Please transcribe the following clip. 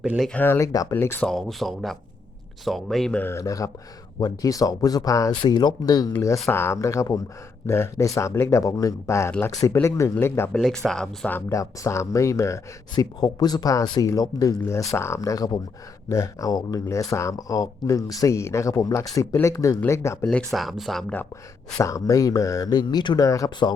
เป็นเลข 5 เลขดับเป็นเลข 2 2 ดับ 2 ไม่มานะครับ วันที่ 2 พฤษภา4ลบ1เหลือ 3 นะครับผมนะได้ 3 เลขดับออก 1 8 หลัก 10 เป็นเลข 1 เลขดับเป็นเลข 3 3 ดับ 3 ไม่มา 16 พฤษภา4ลบ1เหลือ 3 นะครับผมนะเอาออก 1 เหลือ 3 ออก 1 4 นะครับผมหลัก 10 เป็นเลข 1 เลขดับเป็นเลข 3 3 ดับ 3 ไม่มา 1 มิถุนาครับ